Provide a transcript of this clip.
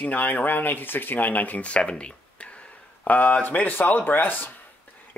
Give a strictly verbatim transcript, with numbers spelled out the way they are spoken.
Around nineteen sixty-nine, nineteen seventy. Uh, it's made of solid brass.